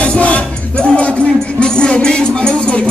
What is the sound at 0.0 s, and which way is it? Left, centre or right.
Music, left.